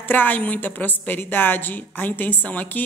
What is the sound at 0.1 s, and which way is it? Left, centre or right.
A woman's voice, left.